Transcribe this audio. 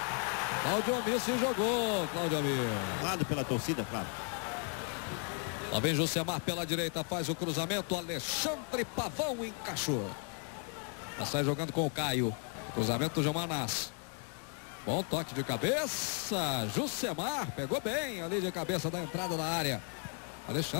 Claudiomir se jogou, Claudiomir. Lado pela torcida, claro. Lá vem Jucemar pela direita, faz o cruzamento. Alexandre Pavão encaixou. Mas sai jogando com o Caio. Cruzamento do Gilmar Nas. Bom toque de cabeça. Jucemar pegou bem ali de cabeça da entrada da área. Alexandre.